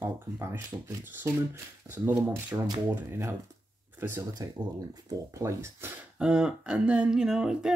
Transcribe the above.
Can banish something to summon. That's another monster on board and help facilitate other Link 4 plays. And then, you know,